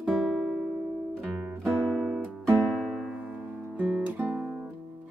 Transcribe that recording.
(no speech)